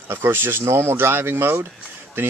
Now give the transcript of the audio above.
Of course, just normal driving mode. Then